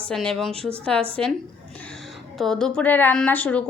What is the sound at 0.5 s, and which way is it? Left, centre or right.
Speech, right.